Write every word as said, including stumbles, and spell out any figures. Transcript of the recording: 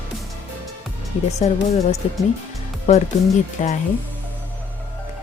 इथे सर्व व्यवस्थित मी परतून घेतलं आहे.